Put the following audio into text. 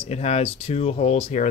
It has two holes here.